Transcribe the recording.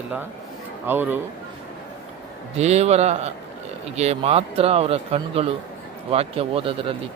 ಅವರು ದೇವರಿಗೆ ಮಾತ್ರ ಅವರ ಕಣ್ಗಳು ವಾಕ್ಯ ಓದೋದರಲ್ಲಿ.